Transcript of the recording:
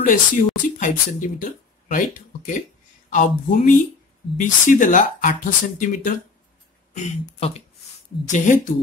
AC ହେଉଛି 5 centimetre, right? Okay, ଆଉ ଭୂମି BC ଦେଲା 8 ସେଣ୍ଟିମିଟର। ଓକେ, ଯେହେତୁ।